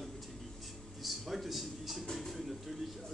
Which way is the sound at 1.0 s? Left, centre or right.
Centre.